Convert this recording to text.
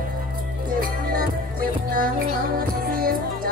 เจ็บนะเจ็บนะเสียใจ